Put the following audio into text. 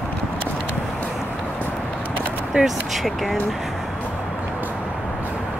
There's a chicken.